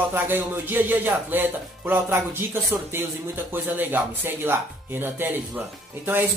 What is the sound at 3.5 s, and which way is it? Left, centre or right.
Speech, right.